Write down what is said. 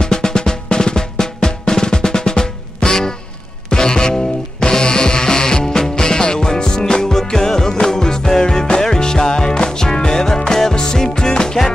I once knew a girl who was very, very shy. She never ever seemed to catch.